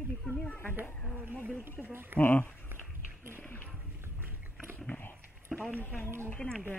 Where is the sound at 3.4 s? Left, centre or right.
Left.